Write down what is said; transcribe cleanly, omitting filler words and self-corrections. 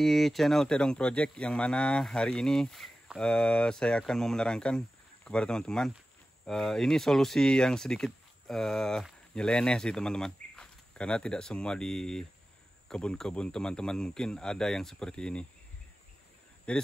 Di channel Tedong Project, yang mana hari ini saya akan menerangkan kepada teman-teman. Ini solusi yang sedikit nyeleneh sih teman-teman, karena tidak semua di kebun-kebun teman-teman mungkin ada yang seperti ini. Jadi